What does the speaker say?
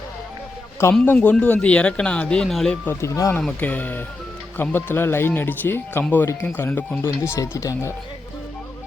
கம்பம் கொண்டு வந்து இறக்கின அதே நாளே பார்த்திங்கன்னா நமக்கு கம்பத்தில் லைன் அடித்து கம்பம் வரைக்கும் கரண்ட்டு கொண்டு வந்து சேர்த்திட்டாங்க.